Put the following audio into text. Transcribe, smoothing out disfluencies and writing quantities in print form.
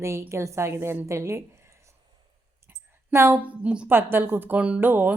ಈ ಕೆಲಸ ಆಗಿದೆ ಅಂತೇಳಿ. ನಾವು ಪಕ್ಕದಲ್ಲಿ ಕೂತ್ಕೊಂಡು.